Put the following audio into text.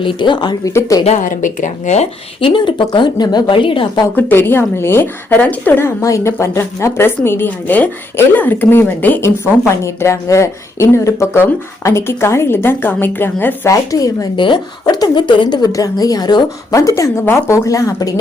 சொல்லிட்டு ஆள் விட்டு தேட ஆரம்பிக்கிறாங்க. இன்னொரு பக்கம் நம்ம வள்ளியோட அப்பாவுக்கு தெரியாமலே ரஞ்சித்தோட அம்மா என்ன பண்றாங்கன்னா பிரஸ் மீடியால எல்லாருக்குமே வந்து இன்ஃபார்ம் பண்ணிடுறாங்க. இன்னொரு பக்கம் அன்னைக்கு காலையில தான் காமிக்கிறாங்க, ஃபேக்டரியை வந்து ஒருத்தவங்க திறந்து விடுறாங்க. யாரோ வந்துட்டாங்க வா போகலாம் அப்படின்னு.